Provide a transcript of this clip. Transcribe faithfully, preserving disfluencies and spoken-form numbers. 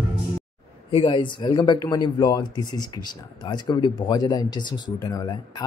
Hey guys, welcome back to my new vlog, this is Krishna. तो आज का video बहुत ज़्यादा इंटरेस्टिंग शूट होने वाला है।